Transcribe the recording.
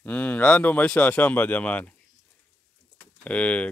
Haya ndio maisha ya shamba jamani.